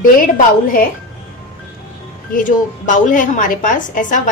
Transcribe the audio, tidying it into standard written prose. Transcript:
1.5 bowl है, ये जो बाउल है हमारे पास, ऐसा।